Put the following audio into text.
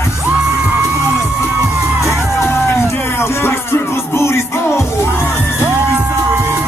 Down like strippers' booties go.